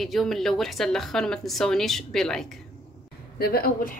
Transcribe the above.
الفيديو من الأول حتى الآخر وما تنسونيش ب like. دابا أول.